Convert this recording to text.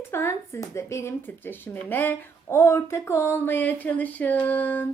Lütfen siz de benim titreşimime ortak olmaya çalışın.